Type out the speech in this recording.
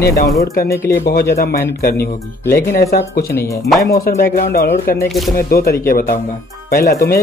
इन्हें डाउनलोड करने के लिए बहुत ज्यादा मेहनत करनी होगी, लेकिन ऐसा कुछ नहीं है। मैं motion background download करने के तुम्हें दो तरीके बताऊंगा। पहला, तुम्हें